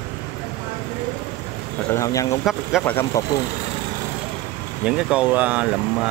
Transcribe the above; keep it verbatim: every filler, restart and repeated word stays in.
Thật sự Hậu Nhân cũng rất rất là khâm phục luôn. Những cái cô lụm.